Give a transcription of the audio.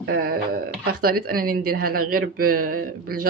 فاختاريت انني نديرها لها غير.